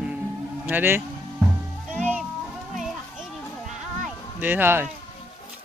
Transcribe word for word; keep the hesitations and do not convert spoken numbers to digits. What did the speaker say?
Thôi đi. Đi thôi.